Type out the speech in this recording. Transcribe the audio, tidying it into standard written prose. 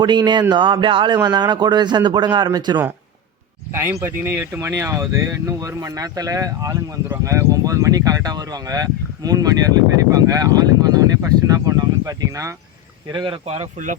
பிடிங்கினே இருந்தோம். அப்படியே ஆளுங்க வந்தாங்கன்னா கூடவே சேர்ந்து பிடுங்க ஆரம்பிச்சிருவோம். டைம் பார்த்தீங்கன்னா 8 மணி ஆகுது. இன்னும் 1 மணி நேரத்தில் ஆளுங்க வந்துடுவாங்க. 9 மணி கரெக்டாக வருவாங்க. 3 மணி வரையிலும் பிரிப்பாங்க. ஆளுங்க வந்தோடனே ஃபஸ்ட்டு என்ன பண்ணுவாங்கன்னு பார்த்தீங்கன்னா இருக்கிற குறை ஃபுல்லாக.